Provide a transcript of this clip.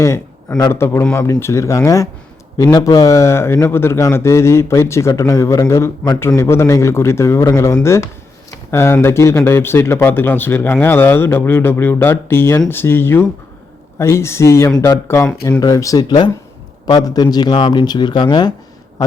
நடத்தப்படும் அப்படின்னு சொல்லியிருக்காங்க. விண்ணப்பத்திற்கான தேதி, பயிற்சி கட்டண விவரங்கள் மற்றும் நிபந்தனைகள் குறித்த விவரங்களை வந்து இந்த கீழ்கண்ட வெப்சைட்டில் பார்த்துக்கலாம்னு சொல்லியிருக்காங்க. அதாவது www.tncuicm.com என்ற வெப்சைட்டில் பார்த்து தெரிஞ்சுக்கலாம் அப்படின்னு சொல்லியிருக்காங்க.